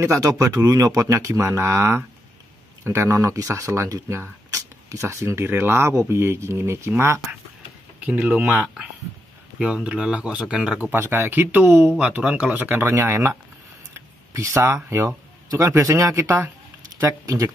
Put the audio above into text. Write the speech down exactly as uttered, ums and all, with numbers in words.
Ini tak coba dulu nyopotnya gimana. Entenono kisah selanjutnya. Kisah Cinderella apa piye iki ngene iki, Mak. Gini lho, Mak. Yo ndelalah kok scanner pas kayak gitu. Aturan kalau scannernya enak bisa yo. Itu kan biasanya kita cek injektor.